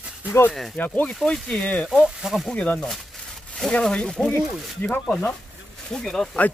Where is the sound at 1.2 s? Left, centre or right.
Left.